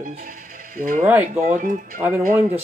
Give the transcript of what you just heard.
You're right, Gordon. I've been wanting to